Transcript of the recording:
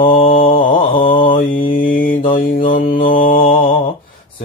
大山の。